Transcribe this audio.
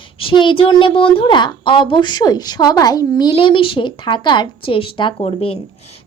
সেই জন্যে বন্ধুরা, অবশ্যই সবাই মিলেমিশে থাকার চেষ্টা করবেন।